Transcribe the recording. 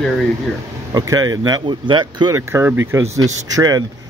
Area here. Okay, and that could occur because this tread